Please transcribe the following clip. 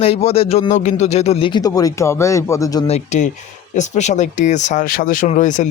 এই পদের জন্য কিন্তু যেহেতু লিখিত পরীক্ষা হবে, এই পদের জন্য একটি স্পেশাল একটি সাজেশন রয়েছে।